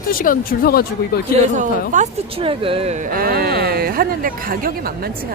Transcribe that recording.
2시간 줄 서가지고 이걸 기다려서 타요? 그래서 fast track을 하는데 가격이 만만치가.